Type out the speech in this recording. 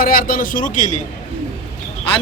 खऱ्या अर्थानं सुरू केली.